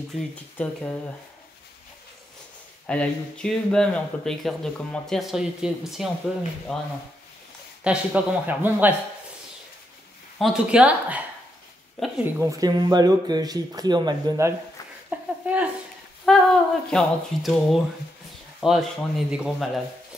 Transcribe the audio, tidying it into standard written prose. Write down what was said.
Plus TikTok à la YouTube, mais on peut pas écrire de commentaires sur YouTube aussi, on peut. Mais oh non. Putain, je sais pas comment faire. Bon, bref. En tout cas, je vais gonfler mon ballot que j'ai pris au McDonald's. Ah, 48 euros. Oh, on est des gros malades.